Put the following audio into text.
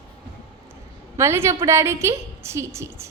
మళ్ళీ చెప్పు డాడీకి. చీ చీ చీ.